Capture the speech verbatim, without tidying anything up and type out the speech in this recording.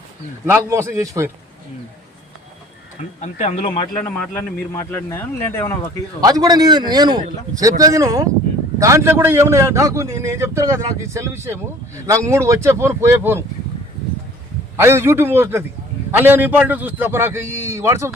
నాకు మోసం చేసిపోయారు. అన్- అంటే అందులో మాట్లాడిన మాట్లాడిన మీరు మాట్లాడినా లేదంటే ఏమైనా వకీ అది కూడా నేను నేను చెప్పేది నువ్వు దాంట్లో కూడా ఏమైనా నాకు నేను నేను చెప్తాను కదా, నాకు ఈ సెల్ విషయము నాకు మూడు వచ్చే ఫోన్ పోయే ఫోను, అది యూట్యూబ్ వస్తుంది, అలా నేను ఇంపార్టెంట్ చూస్తే తప్ప నాకు ఈ వాట్సాప్.